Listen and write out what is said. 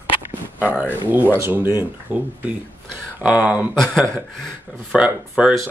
All right. Ooh, I zoomed in. Ooh, wee. First,